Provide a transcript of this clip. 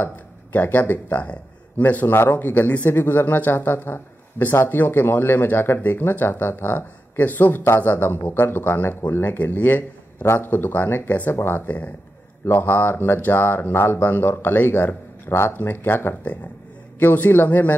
क्या क्या बिकता है। मैं सुनारों की गली से भी गुजरना चाहता था, बिसातियों के मोहल्ले में जाकर देखना चाहता था कि सुबह ताज़ा दम होकर दुकानें खोलने के लिए रात को दुकानें कैसे बढ़ाते हैं। लोहार, नज्जार, नालबंद और कलईगर रात में क्या करते हैं। कि उसी लम्हे मैंने।